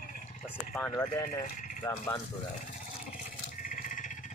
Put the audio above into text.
પછી પાન વધે ને તો આમ બાંધતું જવાનું.